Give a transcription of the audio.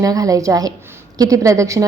घालायच्या आहे. किती प्रदक्षिणा?